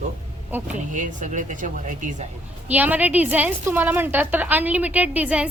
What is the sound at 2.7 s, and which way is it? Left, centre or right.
A woman's voice, centre.